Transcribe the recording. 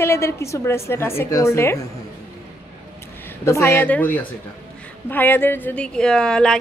ছেলেদের কিছু ব্রেসলেট আছে গোল্ডের। তো ভাইয়াদের যদি লাগে।